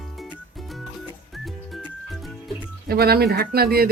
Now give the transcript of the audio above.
এবার আমি ঢাকনা দিয়ে।